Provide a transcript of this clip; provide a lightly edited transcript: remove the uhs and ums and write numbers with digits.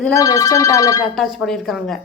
இதில் western toilet attach பண்ணியிருக்காங்க.